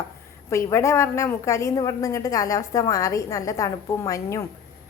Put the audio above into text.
അപ്പോൾ ഇവിടെ പറഞ്ഞാൽ മുക്കാലിന്ന് പറഞ്ഞ ഇങ്ങോട്ട് കാലാവസ്ഥ മാറി, നല്ല തണുപ്പും മഞ്ഞും.